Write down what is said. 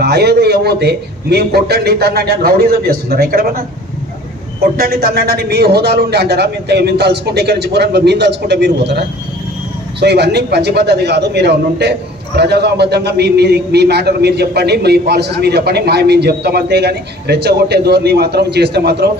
అయోధ్య పోతే మేము కొట్టండి తన్నండి అని రౌడీజం చేస్తున్నారు. ఎక్కడమైనా కొట్టండి తన్నండి అని మీ హోదాలు ఉండి అంటారా? మేము తలుచుకుంటే ఇక్కడి నుంచి పోరా, మేము తలుచుకుంటే మీరు పోతారా? సో ఇవన్నీ మంచి పద్ధతి కాదు. మీరు ఏమన్నా ఉంటే ప్రజాస్వామ్యబద్ధంగా మీ మీ మీ మ్యాటర్ మీరు చెప్పండి, మీ పాలసీస్ మీరు చెప్పండి, మేము చెప్తాం. అంతేగాని రెచ్చగొట్టే ధోరణి మాత్రం చేస్తే మాత్రం.